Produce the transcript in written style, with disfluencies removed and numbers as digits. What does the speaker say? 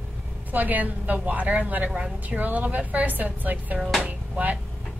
Plug in the water and let it run through a little bit first so it's like thoroughly wet.